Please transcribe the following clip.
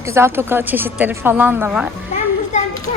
Güzel toka çeşitleri falan da var. Ben buradan bir